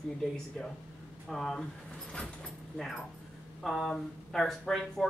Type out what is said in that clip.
Few days ago. Now, our spring